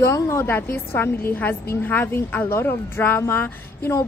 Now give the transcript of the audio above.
You all know that this family has been having a lot of drama, you know,